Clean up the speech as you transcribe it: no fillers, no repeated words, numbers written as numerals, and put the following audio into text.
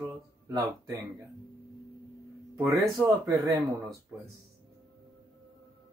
La obtenga. Por eso aferrémonos, pues.